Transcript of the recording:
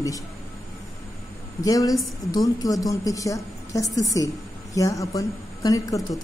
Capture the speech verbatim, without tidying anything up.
ज्यावेळेस दोन किंवा दोनपेक्षा जास्त सेल ह्या आपण कनेक्ट करतो.